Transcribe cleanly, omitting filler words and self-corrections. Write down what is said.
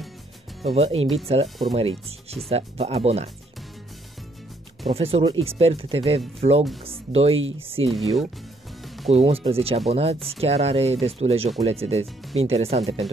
Vă invit să-l urmăriți și să vă abonați. Profesorul Expert TV Vlogs 2 Silviu, cu 11 abonați, chiar are destule joculețe interesante pentru